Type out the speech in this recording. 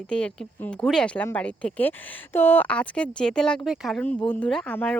আর কি ঘুরে আসলাম বাড়ির থেকে। তো আজকে যেতে লাগবে কারণ বন্ধুরা আমার।